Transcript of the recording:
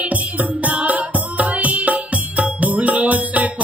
निंदा कोई। फूलों से।